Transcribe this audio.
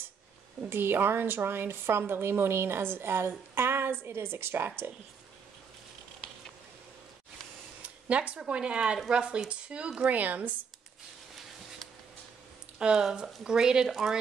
the orange rind from the limonene as it is extracted. Next, we're going to add roughly 2 grams of grated orange.